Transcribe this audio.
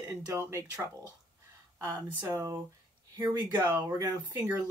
And don't make trouble. So here we go. We're going to finger